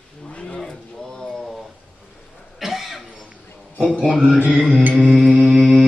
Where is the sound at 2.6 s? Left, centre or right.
Centre.